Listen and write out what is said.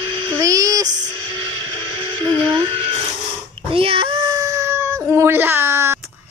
Please. Ini gimana? Iya, ngulang.